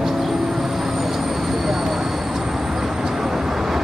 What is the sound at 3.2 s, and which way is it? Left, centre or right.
Vehicle, centre.